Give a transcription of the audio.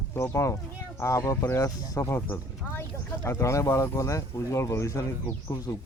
તો પણ આ આપણો પ્રયાસ સફળ થશે. આ ત્રણેય બાળકોને ઉજ્જવળ ભવિષ્યની ખૂબ ખૂબ.